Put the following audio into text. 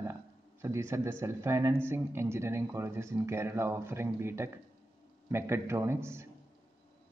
So these are the self-financing engineering colleges in Kerala offering BTech Mechatronics.